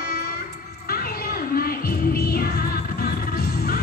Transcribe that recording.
I love my India.